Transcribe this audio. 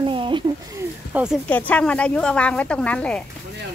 นี่67ช่างมันอายุเอาวางไว้ตรงนั้นแหละ